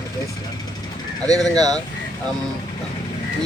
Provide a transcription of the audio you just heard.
జై శ్రీరామ్. అదేవిధంగా.